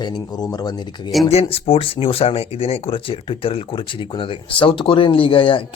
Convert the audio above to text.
Signing rumour വന്നിരിക്കുകയാണ്. Indian sports ന്യൂസാണ് ഇതിനെക്കുറിച്ച് ട്വിറ്ററിൽ കുറിച്ചിരിക്കുന്നത്. South Korean ലീഗായ